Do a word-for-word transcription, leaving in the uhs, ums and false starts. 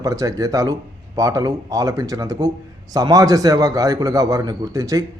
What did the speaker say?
పరిచే గీతాలు, పాటలు ఆలపించినందుకు సమాజ సేవ గాయకులుగా వారిని గుర్తించి.